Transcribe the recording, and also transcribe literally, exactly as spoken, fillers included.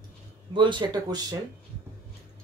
বলছি একটা কোশ্চেন।